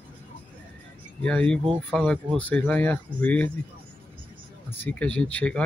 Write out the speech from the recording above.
E aí vou falar com vocês lá em Arcoverde, assim que a gente chegar.